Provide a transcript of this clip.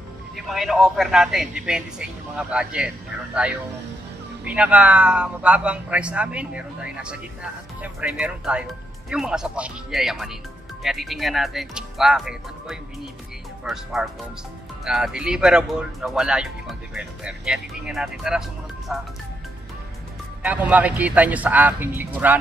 Ito yung mga ino-offer natin, depende sa inyong mga budget. Meron tayong yung pinaka mababang price namin, meron tayong nasa gitna, at syempre meron tayo yung mga sa pangyayamanin. Kaya titingnan natin kung bakit, ano ba yung binibigay ni Phirst Park Homes na deliverable na wala yung ibang developer. Kaya titingnan natin, tara, sumunod ka sa akin. Kaya kung makikita nyo sa aking likuran,